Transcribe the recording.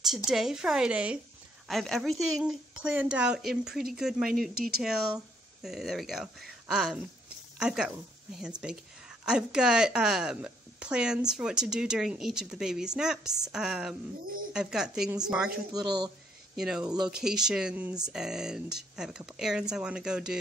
Today, Friday, I have everything planned out in pretty good minute detail. There we go. I've got, oh, my hand's big. I've got plans for what to do during each of the baby's naps. I've got things marked with little, you know, locations, and I have a couple errands I want to go do.